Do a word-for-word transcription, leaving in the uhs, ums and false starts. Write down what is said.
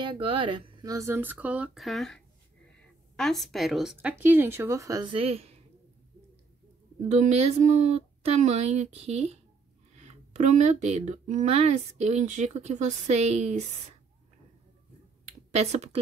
E agora, nós vamos colocar as pérolas. Aqui, gente, eu vou fazer do mesmo tamanho aqui pro meu dedo, mas eu indico que vocês peçam pro cliente.